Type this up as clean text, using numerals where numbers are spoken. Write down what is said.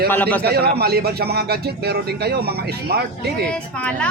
Palabas na Meron din kayo, ha, maliban sa mga gadget, meron din kayo mga smart TV. Yes, mga.